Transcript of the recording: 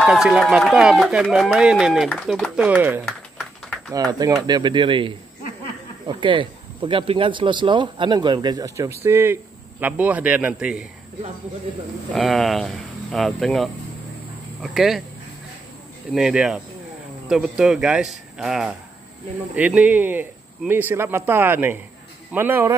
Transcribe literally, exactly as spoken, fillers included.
Bukan silap mata, bukan main-main ini, betul-betul. Nah, tengok dia berdiri. Okey, pegang pinggan slow-slow. Anang gue pegang chopstick, labuh dia nanti. Labuh dia nanti. Ah, ah, tengok. Okey. Ini dia. Betul-betul guys. Ah. Ini mi silap mata ni. Mana orang